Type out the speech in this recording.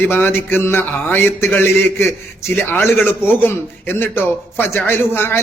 പ്രതിപാദിക്കുന്ന ആയത്തുകളിലേക്ക് ചില ആളുകൾ പോകും. എന്നിട്ടോ ഫജഅലുഹാ.